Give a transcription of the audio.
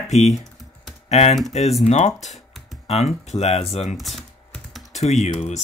And is not unpleasant to use.